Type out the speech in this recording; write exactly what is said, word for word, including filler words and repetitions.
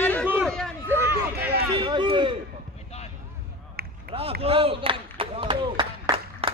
Singur! Bravo! Bravo!